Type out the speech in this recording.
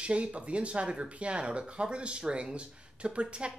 Shape of the inside of your piano to cover the strings to protect.